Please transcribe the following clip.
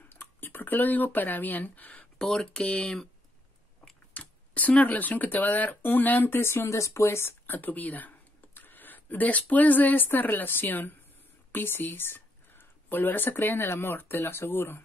¿Y por qué lo digo para bien? Porque es una relación que te va a dar un antes y un después a tu vida. Después de esta relación, Piscis, volverás a creer en el amor, te lo aseguro.